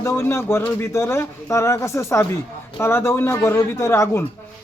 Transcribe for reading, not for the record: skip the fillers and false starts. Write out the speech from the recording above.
দেউই না ঘরের ভিতরে তার কাছে চাবি, তালা দেউই না ঘরের ভিতরে আগুন।